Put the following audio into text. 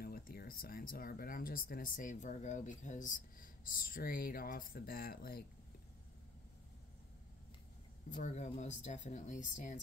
Know what the earth signs are, but I'm just going to say Virgo because straight off the bat, like, Virgo most definitely stands.